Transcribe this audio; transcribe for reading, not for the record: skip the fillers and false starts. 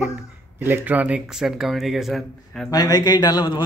Electronics and communication. भाई भाई कहीं डालना मत।